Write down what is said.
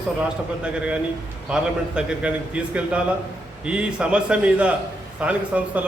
రాష్ట్రపతి దగ్గర కానీ పార్లమెంట్ దగ్గర కానీ తీసుకెళ్తాలా. ఈ సమస్య మీద స్థానిక సంస్థల.